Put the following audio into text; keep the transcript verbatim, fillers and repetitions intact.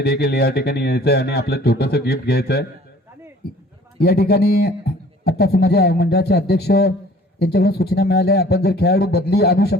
देखील या ठिकाणी यायचं आहे आणि आपलं छोटंसं गिफ्ट घ्यायचं आहे. या ठिकाणी आत्ताच माझ्या मंडळाचे अध्यक्ष यांच्याकडून सूचना मिळाल्या, आपण जर खेळाडू बदली आणू शकतो.